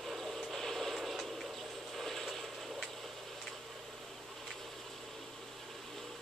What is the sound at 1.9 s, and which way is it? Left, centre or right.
Ratchet, centre.